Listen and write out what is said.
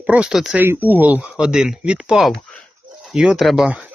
Просто цей угол один відпав. Його треба.